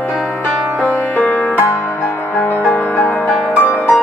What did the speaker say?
(no speech)